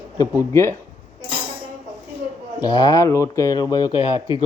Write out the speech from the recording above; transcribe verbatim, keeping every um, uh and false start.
તે પૂછજે. હા, લોટ કરેલો બધો કંઈ હાથથી.